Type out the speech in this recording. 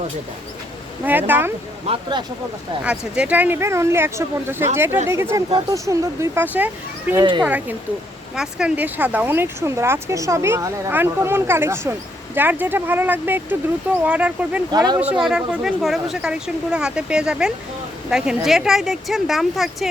ভাইয়া দাম? মাত্র 150 টাকা। আচ্ছা, যেটাই নেবেন অনলি 150। যেটা দেখেছেন কত সুন্দর, দুই পাশে প্রিন্ট করা, কিন্তু মাঝখান দিয়ে সাদা, অনেক সুন্দর। আজকে সবই আনকমন কালেকশন। যার যেটা ভালো লাগবে একটু দ্রুত অর্ডার করবেন, ঘরে বসে অর্ডার করবেন, ঘরে বসে কালেকশনগুলো হাতে পেয়ে যাবেন। দেখেন যেটাই দেখছেন দাম থাকছে।